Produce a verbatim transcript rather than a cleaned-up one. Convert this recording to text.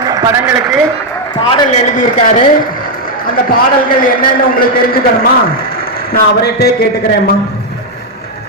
படங்களுக்கு பாடல் எழுதியிருக்காரு. அந்த பாடல்கள் என்னன்னு உங்களுக்கு தெரிஞ்சுக்கணுமா? நான் அவர்கிட்டே கேட்டுக்கிறேம்மா.